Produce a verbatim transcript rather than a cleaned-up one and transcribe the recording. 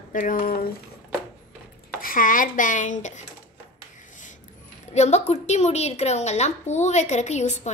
அப்புறம் hair band. ரொம்ப குட்டி முடி இருக்கிறவங்கெல்லாம் பூ வைக்கிறதுக்கு யூஸ்.